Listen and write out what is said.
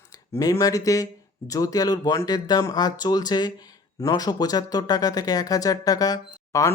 মেমারিতে জ্যোতি আলুর বন্ডের দাম আজ চলছে 975 টাকা থেকে 1000 টাকা।